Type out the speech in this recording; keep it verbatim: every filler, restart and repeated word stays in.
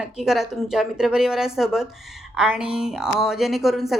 नक्की करा तुमच्या मित्रपरिवारासोबत आणि जेणेकरून.